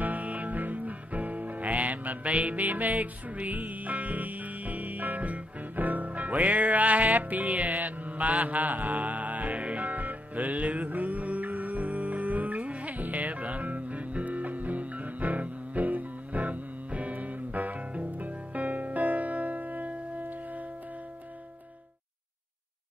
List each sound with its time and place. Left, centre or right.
0.0 s music: right